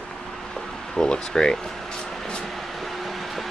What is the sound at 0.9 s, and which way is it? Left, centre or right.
Speech, centre.